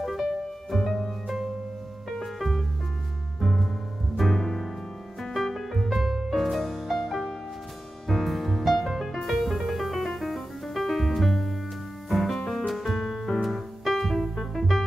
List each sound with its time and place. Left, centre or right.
0.0 s music: centre
1.2 s music: centre
2.1 s music: centre
3.3 s music: centre